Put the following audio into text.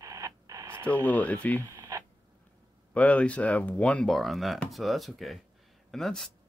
Still a little iffy, but at least I have one bar on that, so that's okay. And that's